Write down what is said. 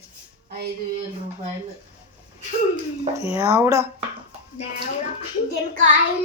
5,000 రూపాయలు. దేవుడా. దీనికి.